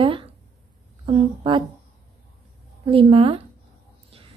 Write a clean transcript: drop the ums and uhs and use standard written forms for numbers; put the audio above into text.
4, 5.